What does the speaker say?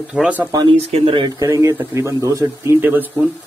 थोड़ा सा पानी इसके अंदर ऐड करेंगे, तकरीबन 2 से 3 टेबलस्पून।